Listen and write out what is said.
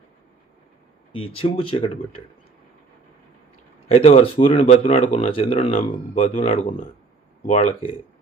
ఈ చిమ్ము చీకటి పెట్టాడు. అయితే వారు సూర్యుని బతిమలాడుకున్న, చంద్రుని బతిమలాడుకున్న వాళ్ళకి.